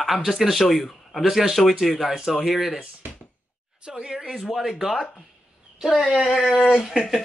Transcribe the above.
I'm just gonna show you. I'm just gonna show it to you guys. So here it is. So here is what I got today.